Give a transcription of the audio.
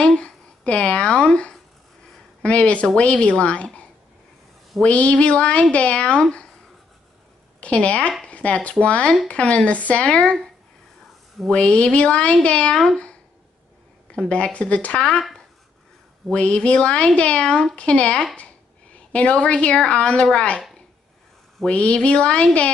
Down, or maybe it's a wavy line. Wavy line down, connect, that's one. Come in the center, wavy line down, come back to the top, wavy line down, connect, and over here on the right, wavy line down.